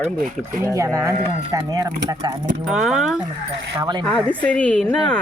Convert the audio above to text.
குழம்பு வைக்கிறதுக்கு. நேரம் இல்லக்கா, கவலை. அது சரி, என்ன?